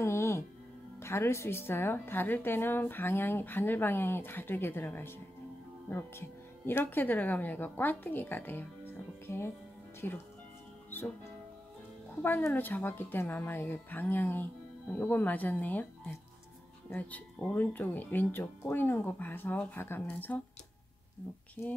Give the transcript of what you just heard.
다를 수 있어요. 다를 때는 방향이, 바늘 방향이 다르게 들어가셔야 돼요. 이렇게 들어가면 여기가 꽈뜨기가 돼요. 그래서 이렇게 뒤로 쏙 코바늘로 잡았기 때문에 아마 이게 방향이 요건 맞았네요. 네. 오른쪽 왼쪽 꼬이는 거 봐서 봐가면서 이렇게.